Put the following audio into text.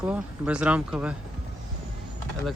Безрамкове.